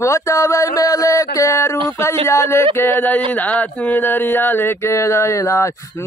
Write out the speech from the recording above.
वो तब में लेके रुपया लेके जाइला, चुनरिया लेके जाइला।